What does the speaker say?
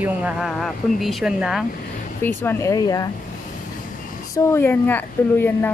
Yung condition ng Phase 1 area. So, yan nga, tuluyan na.